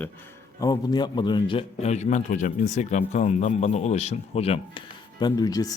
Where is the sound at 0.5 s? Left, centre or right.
Centre.